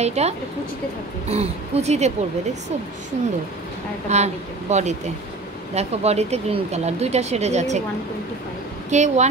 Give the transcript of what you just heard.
এটা কুচিতে থাকবে, কুচিতে পড়বে, দেখছো সুন্দর। আর বডিতে দেখো, বডিতে গ্রিন কালার, দুইটা শেডে যাচ্ছে। 125। K1।